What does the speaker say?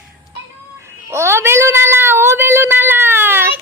ও balloon আলা, ও balloon আলা।